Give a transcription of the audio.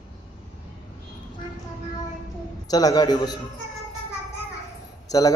चला गाडी बसून चला.